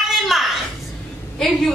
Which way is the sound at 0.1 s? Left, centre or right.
Centre.